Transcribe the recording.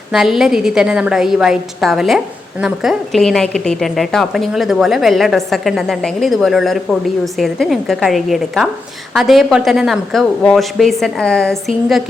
നല്ല രീതിയിൽ തന്നെ നമ്മുടെ ഈ വൈറ്റ് ടവല് നമുക്ക് ക്ലീനായി കിട്ടിയിട്ടുണ്ട് കേട്ടോ. അപ്പോൾ നിങ്ങൾ ഇതുപോലെ വെള്ള ഡ്രസ്സൊക്കെ ഉണ്ടെന്നുണ്ടെങ്കിൽ ഇതുപോലുള്ളൊരു പൊടി യൂസ് ചെയ്തിട്ട് നിങ്ങൾക്ക് കഴുകിയെടുക്കാം. അതേപോലെ തന്നെ നമുക്ക് വാഷ് ബേസൻ സിങ്കൊക്കെ.